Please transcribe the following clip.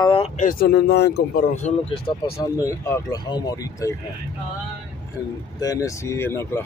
Esto no es nada en comparación a lo que está pasando en Oklahoma ahorita, hija. En Tennessee, en Oklahoma.